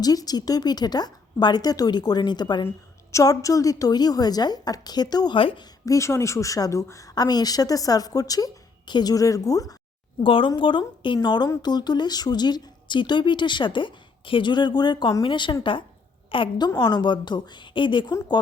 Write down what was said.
সুজির চিতই পিঠেটা বাড়িতে তৈরি করে নিতে পারেন। চটজলদি তৈরি হয়ে যায় আর খেতেও হয় ভীষণই সুস্বাদু। আমি এর সাথে সার্ভ করছি খেজুরের গুড়। গরম গরম এই নরম তুলতুলে সুজির চিতই পিঠের সাথে খেজুরের গুড়ের কম্বিনেশনটা একদম অনবদ্য। এই দেখুন।